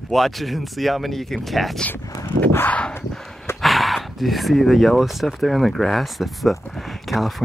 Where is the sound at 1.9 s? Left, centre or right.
Left.